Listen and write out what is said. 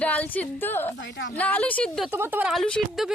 ডাল সিদ্ধ না আলু সিদ্ধ? তোমার আলু সিদ্ধ।